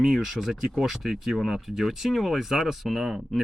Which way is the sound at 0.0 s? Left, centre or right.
Centre.